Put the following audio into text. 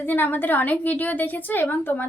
দিন আমাদের অনেক ভিডিও দেখেছো এবং তোমাদের।